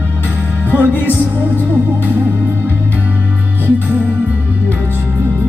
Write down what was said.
거기서 조금만 기다려줘.